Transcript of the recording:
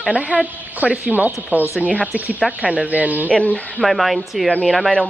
And I had quite a few multiples, and you have to keep that kind of in my mind too. I mean, I might